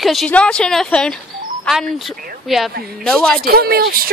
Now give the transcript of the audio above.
Because she's not answering her phone and we have no idea. Cut me off.